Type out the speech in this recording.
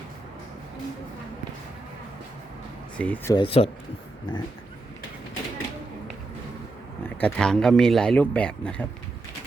สีสวยสดนะ กระถางก็มีหลายรูปแบบนะครับ